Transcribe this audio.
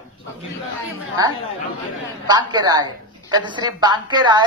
हाँ? बांके राय। कहते श्री बांके राय।